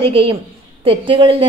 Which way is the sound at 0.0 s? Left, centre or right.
Right.